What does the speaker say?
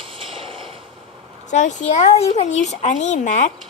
So here you can use any mat.